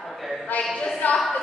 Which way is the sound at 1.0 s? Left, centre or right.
Left.